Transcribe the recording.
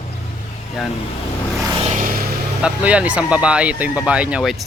Yan. Tatlo yan, isang babae. Ito yung babae niya, white.